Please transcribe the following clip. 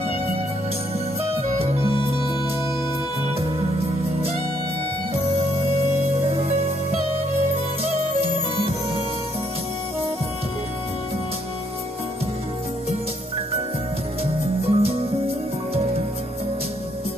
(no speech)